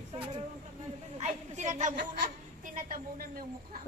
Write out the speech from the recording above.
Ay, tinatabunan mo yung mukha.